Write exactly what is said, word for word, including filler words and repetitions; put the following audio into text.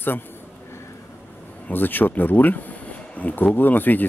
Зачетный руль. Он круглый у нас, видите.